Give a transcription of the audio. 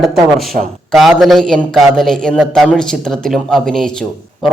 അടുത്ത വർഷം കാതലേ എൻ കാതലേ എന്ന തമിഴ് ചിത്രത്തിലും അഭിനയിച്ചു.